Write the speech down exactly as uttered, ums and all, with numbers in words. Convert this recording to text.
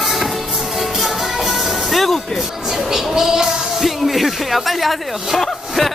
일곱 개. Pick me, pick. 아, 빨리 하세요.